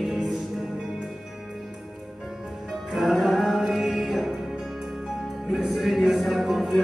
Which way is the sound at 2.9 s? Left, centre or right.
Centre.